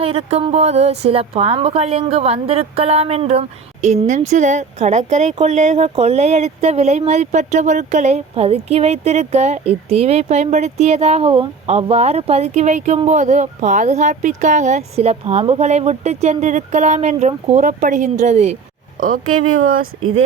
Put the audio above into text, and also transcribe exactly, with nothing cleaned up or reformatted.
இருக்கும்போது சில பாம்புகள் இங்கு வந்திருக்கலாம் என்றும், இன்னும் சிலர் கடற்கரை கொள்ளையர்கள் கொள்ளையடித்த விலை மதிப்பற்ற பொருட்களை பதுக்கி வைத்திருக்க இத்தீவை பயன்படுத்தியதாகவும், அவ்வாறு பதுக்கி வைக்கும் போது பாதுகாப்பிற்காக சில பாம்புகளை விட்டு சென்றிருக்கலாம் என்றும் கூறப்படுகின்றது. ஓகே வியூவர்ஸ், இதே.